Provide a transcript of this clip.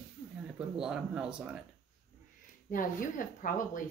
And I put a lot of miles on it. Now, you have probably